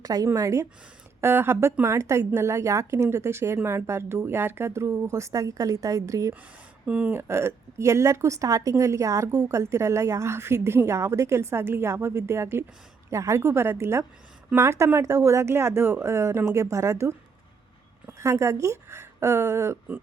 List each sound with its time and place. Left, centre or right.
0.0 s speech: right
0.3 s a woman's voice: right
1.2 s a woman's voice: right
6.8 s speech: centre
7.1 s a woman's voice: right
18.2 s a woman's voice: right